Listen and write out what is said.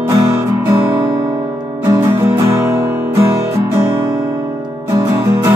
(no speech)